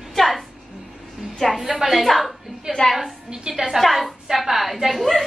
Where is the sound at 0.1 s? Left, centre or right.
Centre.